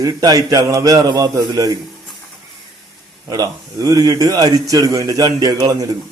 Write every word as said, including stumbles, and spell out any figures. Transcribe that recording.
ഇത് ടൈറ്റ് ആക്കണ വേറെ പാത്രത്തിലായിരിക്കും എടാ. ഇത് ഉരുകിയിട്ട് അരിച്ചെടുക്കും, അതിന്റെ ചണ്ടിയൊക്കെ കളഞ്ഞെടുക്കും.